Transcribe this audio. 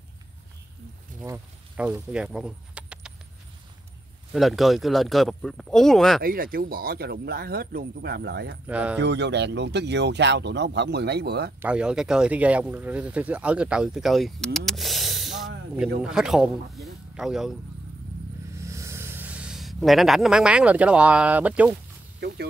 Trời, cái vàng bông. Nó lên cơi, cứ lên cơi bập ú luôn ha. Ý là chú bỏ cho rụng lá hết luôn, chú làm lại á. À. Chưa vô đèn luôn, tức vô sau tụi nó khoảng mười mấy bữa. Trời ơi cái cơi thấy ghê không? Ở cái trời cái cơi. Ừ. Nhìn hết hồn. Trời ơi. Này nó rảnh nó máng máng lên cho nó bò bích chú. Chú chưa.